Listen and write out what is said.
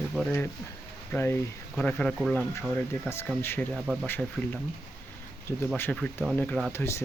এরপরে প্রায় ঘোরাফেরা করলাম শহরের দিয়ে, কাজকাম সেরে আবার বাসায় ফিরলাম। যদিও বাসায় ফিরতে অনেক রাত হয়েছে।